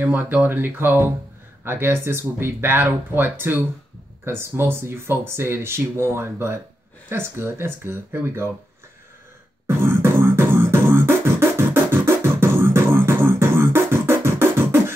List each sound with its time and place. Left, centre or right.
0.0 s speech: right
9.7 s beatboxing: right